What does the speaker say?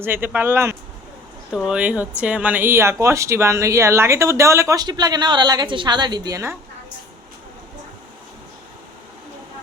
বুঝাইতে পারলাম? তো এই হচ্ছে মানে ইয়া কষ্টি বান ইয়া লাগাইতে দেওয়ালে কষ্টিপ লাগে না, ওরা লাগাইছে সাদাটি দিয়ে না।